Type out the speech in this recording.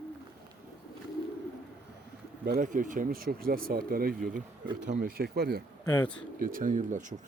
Belek erkeğimiz çok güzel saatlere gidiyordu. Öten erkek var ya. Evet. Geçen yıllar çok.